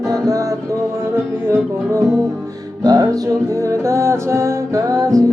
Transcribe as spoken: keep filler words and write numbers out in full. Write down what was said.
থাকা তোমার প্রিয় কোনো মুখ, তার চোখের কাছাকাছি।